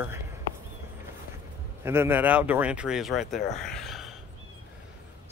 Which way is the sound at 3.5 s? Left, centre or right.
Centre.